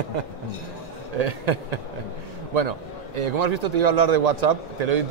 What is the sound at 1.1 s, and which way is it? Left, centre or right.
A man's voice, right.